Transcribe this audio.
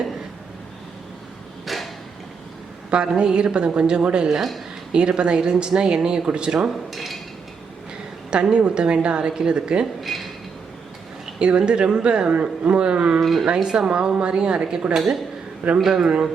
பாருங்கள், ஈரப்பதம் கொஞ்சம் கூட இல்லை. ஈரப்பதம் இருந்துச்சுன்னா எண்ணெயை குடிச்சிரும். தண்ணி ஊற்ற வேண்டாம் அரைக்கிறதுக்கு. இது வந்து ரொம்ப நைஸாக மாவு மாதிரியும் அரைக்கக்கூடாது, ரொம்ப.